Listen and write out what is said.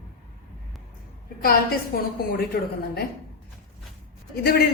ഒരു 1/4 ടീസ്പൂൺ ഉപ്പും കൂടി ഇട്ട് കൊടുക്കുന്നുണ്ട്. ഇതിവിടെ.